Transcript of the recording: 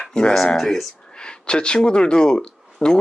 이 말씀 드리겠습니다. 제 친구들도 누구